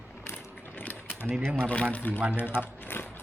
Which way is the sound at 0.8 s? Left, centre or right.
Left.